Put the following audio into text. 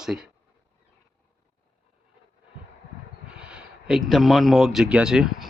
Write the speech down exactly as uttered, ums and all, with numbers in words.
એકદમ મનમોહક જગ્યા છે.